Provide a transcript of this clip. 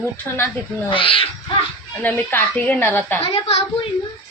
उठ ना तिथनं. आणि मी काठी घेणार आता. माझ्या बाबू आहे ना.